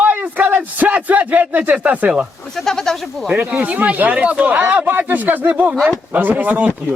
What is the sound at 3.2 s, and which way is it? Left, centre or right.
Speech, centre.